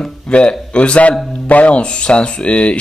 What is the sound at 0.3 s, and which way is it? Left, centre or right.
Speech, left.